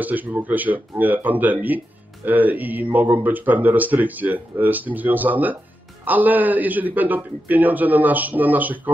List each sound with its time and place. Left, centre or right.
0.0 s speech: right